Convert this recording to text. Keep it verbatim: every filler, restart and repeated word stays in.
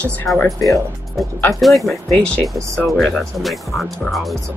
Just how I feel. Like, I feel like my face shape is so weird. That's why my contour always looks